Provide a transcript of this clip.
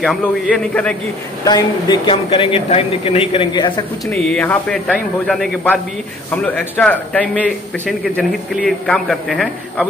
हम लोग ये नहीं कर रहे कि टाइम देख के हम करेंगे, टाइम देख के नहीं करेंगे, ऐसा कुछ नहीं है। यहाँ पे टाइम हो जाने के बाद भी हम लोग एक्स्ट्रा टाइम में पेशेंट के जनहित के लिए काम करते हैं। अब।